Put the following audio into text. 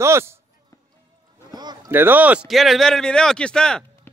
Dos. De dos. ¿Quieres ver el video? Aquí está.